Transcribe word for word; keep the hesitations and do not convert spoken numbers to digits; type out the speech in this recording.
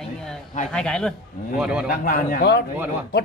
Anh hai, hai cái luôn. Đúng rồi, đúng rồi, đang là nhà. Có, đúng rồi, đúng rồi.